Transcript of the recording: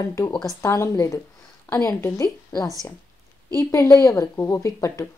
అంటూ ఒక స్థానం లేదు అని అంటుంది లాస్య. ఈ పెళ్ళయ్యే వరకు ఓపిక పట్టు.